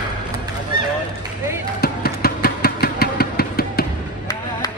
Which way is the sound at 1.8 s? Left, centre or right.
Left.